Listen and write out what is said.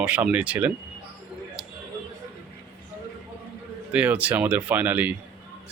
আমার সামনেই ছিলেন। তো এই হচ্ছে আমাদের ফাইনালি।